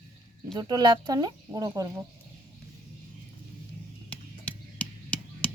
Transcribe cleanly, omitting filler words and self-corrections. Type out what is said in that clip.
দুটো ল্যাপথনি গুঁড়ো করব।